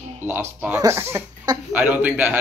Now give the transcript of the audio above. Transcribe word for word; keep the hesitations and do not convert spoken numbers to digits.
Lost Box. I don't think that had.